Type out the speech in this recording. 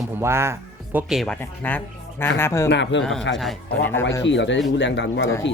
ผมว่าพวกเกวัดเนี่ยน่าเพิ่ม น่าเพิ่มครับใช่ครับเพราะว่าเอาไว้ขี่เราจะได้รู้แรงดันว่าเราขี่